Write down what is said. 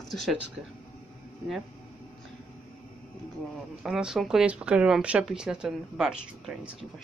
Troszeczkę, nie? A na sam koniec pokażę wam przepis na ten barszcz ukraiński właśnie.